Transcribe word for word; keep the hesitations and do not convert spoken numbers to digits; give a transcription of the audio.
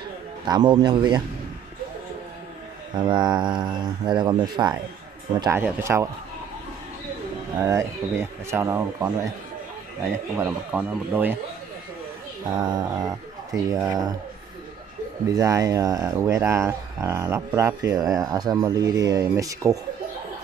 tám ôm nha quý vị nhé. Và đây là con bên phải, bên trái thì ở phía sau ạ. Đấy, quý vị, phía sau nó một con nữa. Đấy nhé, không phải là một con, nó một đôi nhé. À, thì uh, design uh, u ét a, à, lắp ráp thì ở assembly thì Mexico.